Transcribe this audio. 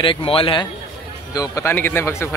एक मॉल है जो पता नहीं कितने वक्त से।